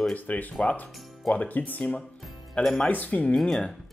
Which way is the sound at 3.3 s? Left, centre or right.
Centre.